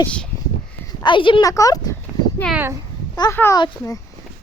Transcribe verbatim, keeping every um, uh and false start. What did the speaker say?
A idziemy na kort? Nie. No chodźmy.